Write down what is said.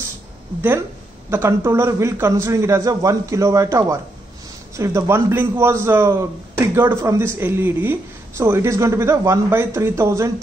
Then the controller will considering it as a 1 kilowatt hour. So if the one blink was triggered from this LED, so it is going to be the 1 by 3000.